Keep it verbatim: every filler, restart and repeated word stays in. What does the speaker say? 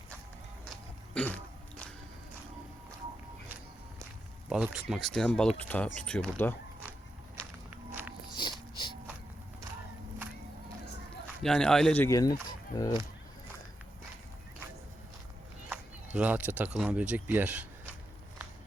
Balık tutmak isteyen balık tuta, tutuyor burada. Yani ailece gelinip e, rahatça takılınabilecek bir yer.